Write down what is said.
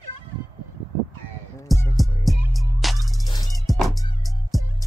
Ese fue.